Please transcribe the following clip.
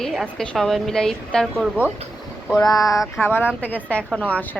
আজকে সবাই মিলে ইফতার করব। ওরা খাবার আনতে গেছে, এখনো আসে।